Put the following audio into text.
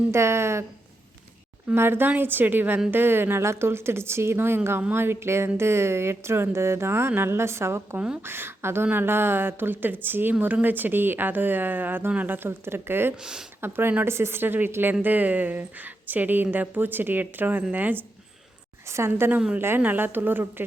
இந்த மருதாணி செடி வந்து நல்லா துளுத்துடுச்சு. இதுவும் எங்கள் அம்மா வீட்டிலேருந்து எடுத்துகிட்டு வந்தது தான். நல்லா சவக்கும், அதுவும் நல்லா துளுத்துடுச்சு. முருங்கை செடி அதுவும் நல்லா துளுத்துருக்கு. அப்புறம் என்னோடய சிஸ்டர் வீட்டிலேருந்து செடி, இந்த பூச்செடி எடுத்துகிட்டு வந்தேன். சந்தன முல்லை நல்லா துளிர் விட்டு.